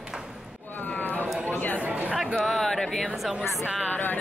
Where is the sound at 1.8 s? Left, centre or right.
Right.